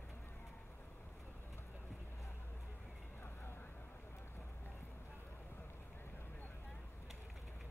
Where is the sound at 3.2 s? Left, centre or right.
Left.